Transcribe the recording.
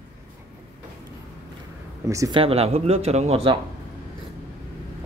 Mình xin phép và làm hớp nước cho nó ngọt giọng.